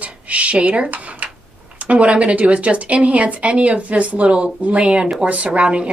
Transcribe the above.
Shader. And what I'm going to do is just enhance any of this little land or surrounding